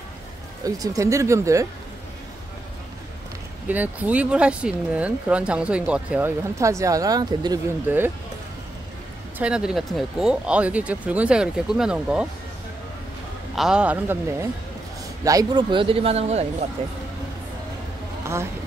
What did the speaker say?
여기 지금 덴드로비움들, 여기는 구입을 할 수 있는 그런 장소인 것 같아요. 이거 환타지아랑 덴드로비움들, 차이나 드림 같은 거 있고, 여기 이제 붉은색으로 이렇게 꾸며놓은 거. 아, 아름답네. 라이브로 보여드릴 만한 건 아닌 것 같아. 아.